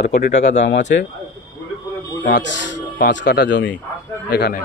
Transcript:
4 কোটি টাকা দাম আছে, 5 কাঠা জমি এখানে।